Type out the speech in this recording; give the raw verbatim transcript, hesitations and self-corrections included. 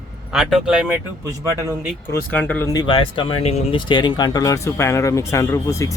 Auto climate, push button ఉంది, cruise control ఉంది, voice commanding ఉంది, steering controllers, panoramic sun roof, six.